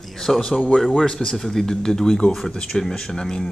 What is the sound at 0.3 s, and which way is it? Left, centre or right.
Speech, centre.